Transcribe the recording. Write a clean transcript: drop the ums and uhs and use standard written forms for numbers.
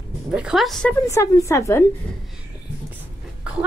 Request 777.